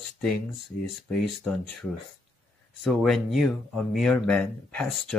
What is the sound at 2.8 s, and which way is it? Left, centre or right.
Speech, centre.